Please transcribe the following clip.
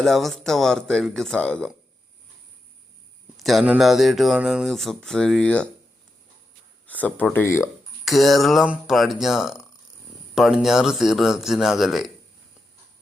കാലാവസ്ഥ വാർത്തയിലേക്ക് സ്വാഗതം. ചാനൽ ആദ്യമായിട്ട് കാണുകയാണെങ്കിൽ സബ്സ്ക്രൈബ് ചെയ്യുക, സപ്പോർട്ട് ചെയ്യുക. കേരളം പടിഞ്ഞാറ് തീരത്തിനകലെ.